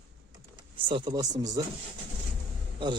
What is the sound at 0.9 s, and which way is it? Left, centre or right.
Speech, centre.